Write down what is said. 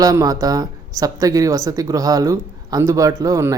మాత, సప్తగిరి వసతి గృహాలు అందుబాటులో ఉన్నాయి.